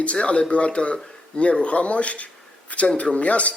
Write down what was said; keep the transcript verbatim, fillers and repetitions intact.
Ale była to nieruchomość w centrum miasta.